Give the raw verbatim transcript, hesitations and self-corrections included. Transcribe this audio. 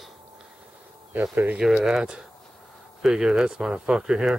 Yeah, figure get rid of that. Figure this motherfucker here.